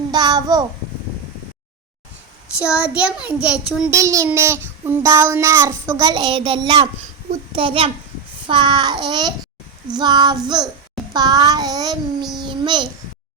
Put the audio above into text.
ഉണ്ടാവൂ. ചോദ്യം 5. ചുണ്ടിൽ നിന്ന് ഉണ്ടാവുന്ന ഹർഫുകൾ ഏതെല്ലാം? ഉത്തരം: ഫാ, വാവ്, ബാ, മീമ്.